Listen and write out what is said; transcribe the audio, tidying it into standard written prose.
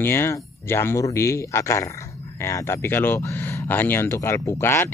Jamur di akar. Ya, tapi kalau hanya untuk alpukat.